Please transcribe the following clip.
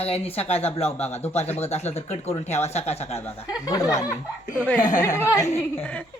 सगळ्यांनी सकाळचा ब्लॉग बघा, दुपारचा बघत असला तर कट करून ठेवा, सकाळ सकाळ बघा. Good morning.